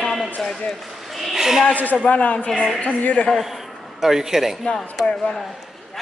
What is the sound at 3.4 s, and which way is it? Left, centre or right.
A man's voice, centre.